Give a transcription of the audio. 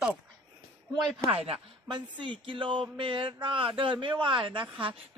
ตก ห้วยไผ่น่ะ มัน 4 กิโลเมตรอ่ะเดินไม่ไหวนะคะ